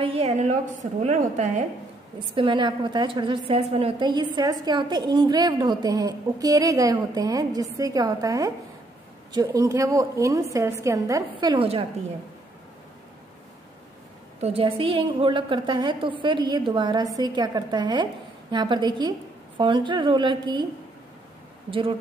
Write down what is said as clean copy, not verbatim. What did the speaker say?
ये analogues roller होता है, इस पे मैंने आपको बताया छोटे छोटे सेल्स बने होते हैं। ये सेल्स क्या होते हैं, इंग्रेव्ड होते हैं, उकेरे गए होते हैं, जिससे क्या होता है जो इंक है वो इन सेल्स के अंदर फिल हो जाती है। तो जैसे ही ink hold up करता है तो फिर ये दोबारा से क्या करता है, यहाँ पर देखिए फाउंटेन रोलर की जो।